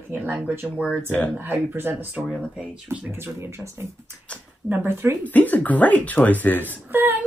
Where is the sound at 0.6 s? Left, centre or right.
Centre.